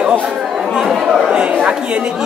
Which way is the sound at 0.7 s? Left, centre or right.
Centre.